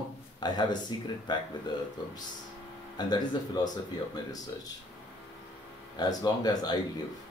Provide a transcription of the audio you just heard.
I have a secret pact with the earthworms, and that is the philosophy of my research. As long as I live,